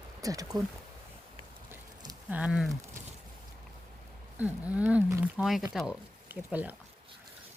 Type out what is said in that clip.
จ้ะทุกคน อัน ห้อยก็เจ้าเก็บไปแล้ว